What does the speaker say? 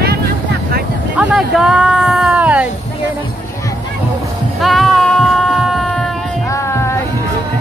Oh my God! Here na. Hi! Hi!